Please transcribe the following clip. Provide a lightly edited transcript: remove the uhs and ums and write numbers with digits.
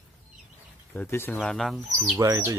Jadi sing lanang dua itu.